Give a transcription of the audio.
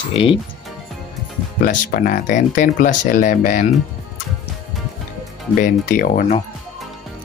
8. Plus pa natin. 10 plus 11, 21.